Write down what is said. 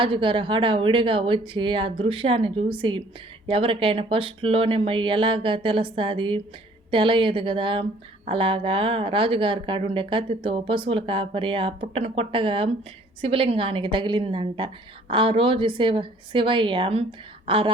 రాజుగారు హడావిడిగా వచ్చి ఆ దృశ్యాన్ని చూసి, ఎవరికైనా ఫస్ట్లోనే మరి ఎలాగా తెలుస్తుంది, తెలియదు కదా. అలాగా రాజుగారి కాడుండే కత్తితో పశువుల కాపరి ఆ పుట్టను కొట్టగా శివలింగానికి తగిలిందంట. ఆ రోజు శివయ్య ఆ.